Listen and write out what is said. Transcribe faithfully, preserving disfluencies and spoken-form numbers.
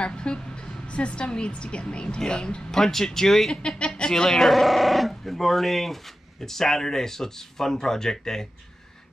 Our poop system needs to get maintained. Yeah. Punch it, Chewy. See you later. Good morning. It's Saturday, so it's fun project day.